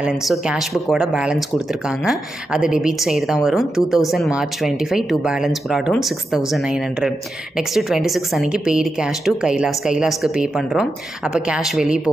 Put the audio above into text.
So cash புக்கோட balance கொடுத்துருக்காங்க. அது டெபிட் சைடு தான் வரும். 2000 March 25 to balance brought down 6,900. Next 26 அன்றைக்கி paid cash to Kailash. கைலாஸ்க்கு பே பண்ணுறோம். அப்போ கேஷ் வெளியே.